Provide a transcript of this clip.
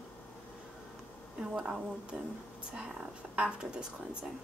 And what I want them to have after this cleansing.